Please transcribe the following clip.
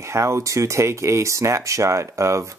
How to take a snapshot of